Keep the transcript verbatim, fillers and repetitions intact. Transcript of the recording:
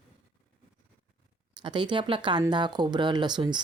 आता इथे आपला कांदा, खोबरं, लसूण.